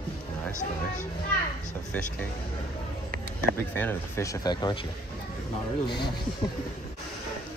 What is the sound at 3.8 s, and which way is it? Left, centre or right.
Speech, centre.